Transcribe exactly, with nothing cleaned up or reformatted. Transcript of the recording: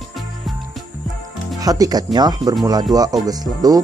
Hakikatnya, bermula dua Ogos lalu,